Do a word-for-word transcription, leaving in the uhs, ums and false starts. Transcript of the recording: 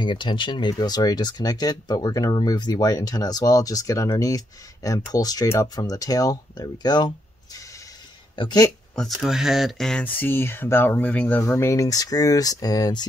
Paying attention, maybe it was already disconnected, but we're gonna remove the white antenna as well. Just get underneath and pull straight up from the tail. There we go. Okay, let's go ahead and see about removing the remaining screws and see.